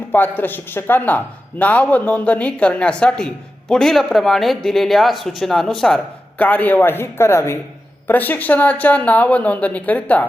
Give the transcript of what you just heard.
पात्र शिक्षकांना नाव नोंदणी करण्यासाठी पुढील प्रमाणे दिलेल्या सूचनानुसार कार्यवाही करावी. प्रशिक्षणाच्या नाव नोंदणीकरिता.